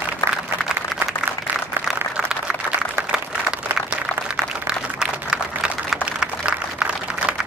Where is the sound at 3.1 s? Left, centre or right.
Centre.